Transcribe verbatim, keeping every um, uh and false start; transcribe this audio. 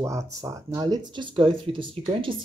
Outside. Now let's just go through this. You're going to see